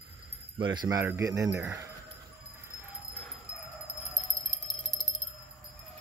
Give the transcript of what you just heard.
But it's a matter of getting in there.